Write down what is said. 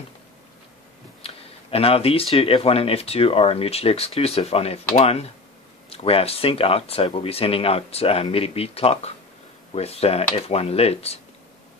And now these two, F1 and F2, are mutually exclusive. On F1, we have sync out, so it will be sending out MIDI beat clock with F1 lit.